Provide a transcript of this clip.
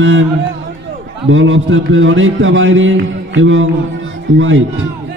বল of স্ট্যাম্পের অনেকটা বাইরে এবং ওয়াইড।